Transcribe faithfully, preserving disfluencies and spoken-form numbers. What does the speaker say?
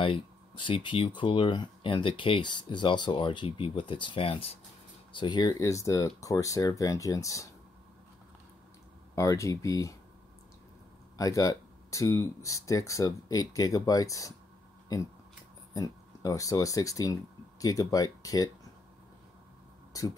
My C P U cooler and the case is also R G B with its fans. So here is the Corsair Vengeance R G B. I got two sticks of eight gigabytes in, in or so a sixteen gigabyte kit, two.